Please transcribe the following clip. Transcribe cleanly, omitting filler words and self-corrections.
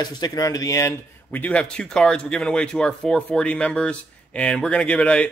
For sticking around to the end. We do have two cards we're giving away to our 440 members, and we're going to give it